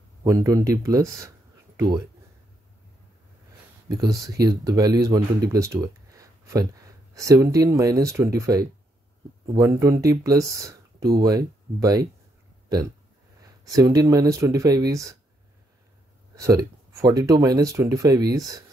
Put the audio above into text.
120 plus 2y, because here the value is 120 plus 2y. Fine. 17 minus 25, 120 plus 2y by 10. 17 minus 25 is, sorry, 42 minus 25 is